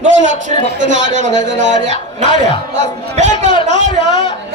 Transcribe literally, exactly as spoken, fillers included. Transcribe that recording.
दोन अक्षरी फक्त नार्या म्हणायचं, नार्या. नार्या बेटा, नार्या.